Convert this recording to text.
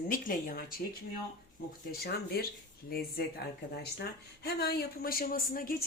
Kesinlikle yağ çekmiyor. Muhteşem bir lezzet arkadaşlar. Hemen yapım aşamasına geçelim.